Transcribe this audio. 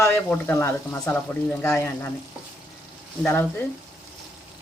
போட்டுக்கலாம். அதுக்கு மசாலா பொடி, வெங்காயம் எல்லாமே இந்த அளவுக்கு.